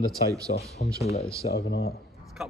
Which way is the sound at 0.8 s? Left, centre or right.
Left.